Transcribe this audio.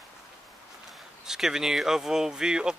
Just giving you overall view of